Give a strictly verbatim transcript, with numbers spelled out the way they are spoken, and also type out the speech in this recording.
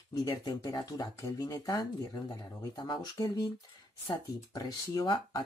Bider tenperatura kelvinetan, berrehun eta laurogeita hamabost kelvin, zati presioa.